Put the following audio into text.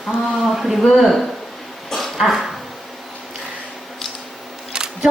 그리고